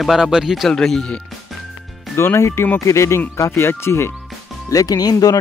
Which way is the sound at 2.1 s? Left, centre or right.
Left.